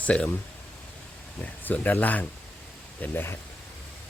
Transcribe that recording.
เสริม นะส่วนด้านล่าง เห็นไหมฮะ